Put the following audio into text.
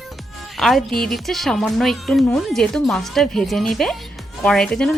আর দিয়ে দিচ্ছে সামান্য একটু নুন, যেহেতু মাছটা ভেজে নেবে কড়াইতে যেন।